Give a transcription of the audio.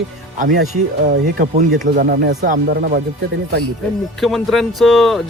आम्ही अशी हे खपवून घेतलं जाणार नाही, असं आमदारांना भाजपच्या त्यांनी सांगितलं. मुख्यमंत्र्यांचं.